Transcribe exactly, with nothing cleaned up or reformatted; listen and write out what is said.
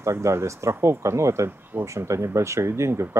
Так далее. Страховка, ну, это, в общем-то, небольшие деньги.